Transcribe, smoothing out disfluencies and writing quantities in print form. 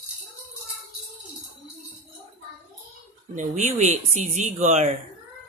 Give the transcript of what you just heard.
Nawiwi si Zigar.